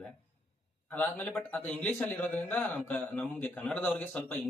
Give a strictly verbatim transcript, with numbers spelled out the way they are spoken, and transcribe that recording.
ಅದಾದ್ಮೇಲೆ ಬಟ್ ಅದು ಇಂಗ್ಲಿಷ್ ಅಲ್ಲಿ ಇರೋದ್ರಿಂದ ನಮ್ ಕ- ನಮ್ಗೆ ಕನ್ನಡದವ್ರಿಗೆ ಸ್ವಲ್ಪ.